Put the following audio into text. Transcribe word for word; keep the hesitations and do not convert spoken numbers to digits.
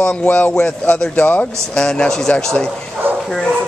Along well with other dogs, and now she's actually curious.